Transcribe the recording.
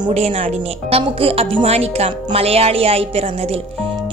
നമ്മുടെ നാടിനെ. നമുക്ക് അഭിമാനിക്കാം മലയാളിയായി പിറന്നതിൽ.